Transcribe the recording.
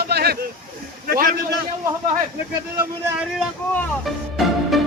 લખા દાદા, લખા દાદા, મને હારી રાખો.